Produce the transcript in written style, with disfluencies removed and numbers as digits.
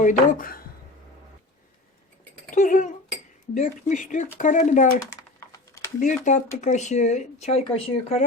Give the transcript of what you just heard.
Koyduk. Tuzun dökmüştük. Karabiber bir tatlı kaşığı, çay kaşığı karabiber.